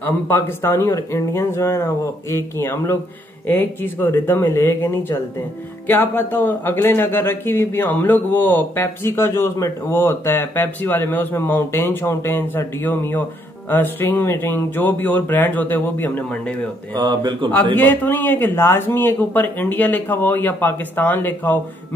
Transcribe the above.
हम पाकिस्तानी और इंडियंस जो है ना वो एक ही हैं। हम लोग एक चीज को रिदम में लेके नहीं चलते हैं। क्या पता हो अगले ने अगर रखी हुई भी, हम लोग वो पेप्सी का जो उसमें वो होता है पेप्सी वाले में, उसमें माउंटेन शाउंटेन सा डियो मियो स्ट्रिंग विट्रिंग जो भी और ब्रांड्स होते हैं वो भी हमने मंडे हुए होते हैं। बिल्कुल। अब ये तो नहीं है कि लाजमी है कि ऊपर इंडिया लिखा हुआ हो या पाकिस्तान लिखा हो।